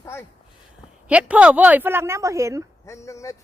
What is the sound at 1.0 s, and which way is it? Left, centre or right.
A woman's voice, centre.